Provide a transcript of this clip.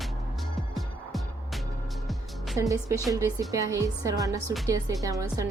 Sunday special recipe आहे. सर्वांना सुट्टी असते, त्यामुळे.